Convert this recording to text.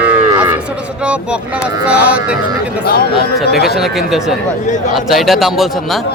আজকে ছোট ছোট বকনা বাচ্চা দেখে শুনে কিনতেছি। আচ্ছা, দেখে শুনে কিনতেছেন। আচ্ছা, এটা দাম বলছেন না?